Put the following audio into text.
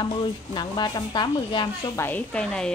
Nặng 380g, số 7. Cây này.